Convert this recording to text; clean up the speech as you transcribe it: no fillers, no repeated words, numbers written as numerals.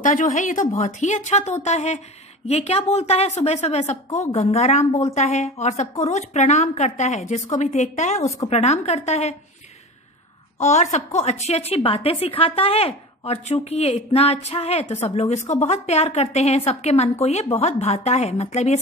तोता जो है ये तो बहुत ही अच्छा तोता है। ये क्या बोलता है? सुबह सुबह सबको गंगाराम बोलता है और सबको रोज प्रणाम करता है, जिसको भी देखता है उसको प्रणाम करता है और सबको अच्छी अच्छी बातें सिखाता है। और चूंकि ये इतना अच्छा है तो सब लोग इसको बहुत प्यार करते हैं, सबके मन को ये बहुत भाता है। मतलब ये।